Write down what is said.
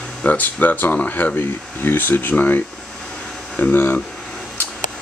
That's on a heavy usage night. And then